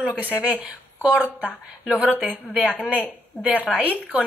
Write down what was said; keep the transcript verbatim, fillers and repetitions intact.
Lo que se ve, corta los brotes de acné de raíz con